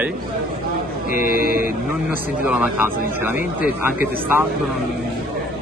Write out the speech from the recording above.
E non ne ho sentito la mancanza sinceramente, anche testando non.